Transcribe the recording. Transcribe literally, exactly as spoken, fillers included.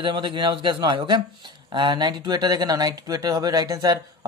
মধ্যে green house gas নয়। ওকে, ninety two এটা দেখে নাও, নাইনটি টু এটা হবে রাইট অ্যান্সার।